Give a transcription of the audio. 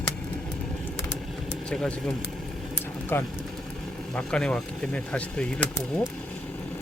제가 지금 잠깐 막간에 왔기 때문에 다시 또 일을 보고.